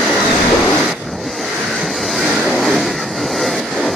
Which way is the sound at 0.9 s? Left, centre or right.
Centre.